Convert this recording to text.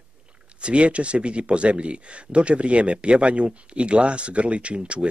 Cvijeće se vidi po zemlji, dođe vrijeme pjevanju i glas grličin čuje.